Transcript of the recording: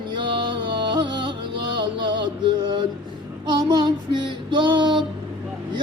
Yaraladın. Aman Fidom.